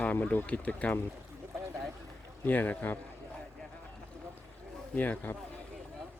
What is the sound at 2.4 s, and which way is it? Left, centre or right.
Speech, left.